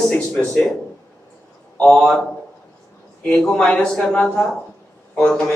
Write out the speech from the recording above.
6 में से और ए को माइनस करना था और हमें।